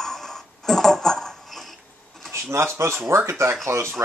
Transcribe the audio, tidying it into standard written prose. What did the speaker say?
She's not supposed to work at that close